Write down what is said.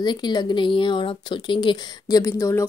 की लग रही हैं। और आप सोचेंगे जब इन दोनों।